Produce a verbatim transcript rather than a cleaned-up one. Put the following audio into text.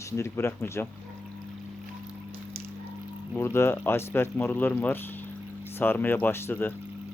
Şimdilik bırakmayacağım. Burada iceberg marullarım var. Sarmaya başladı.